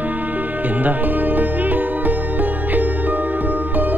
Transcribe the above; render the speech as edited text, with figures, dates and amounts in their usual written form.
എന്താ?